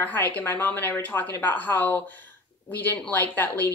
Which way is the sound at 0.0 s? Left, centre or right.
Left.